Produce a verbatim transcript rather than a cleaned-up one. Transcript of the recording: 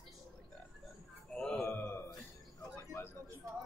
Like that then. Oh, I see. I was like, why isn't it doing it?